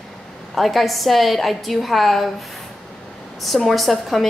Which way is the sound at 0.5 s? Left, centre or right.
Centre.